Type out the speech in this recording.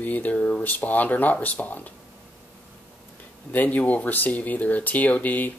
Either respond or not respond. Then you will receive either a TOD